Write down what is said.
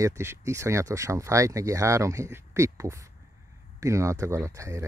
Jött, és iszonyatosan fájt neki 3 hét, pipuf, pillanatok alatt helyre.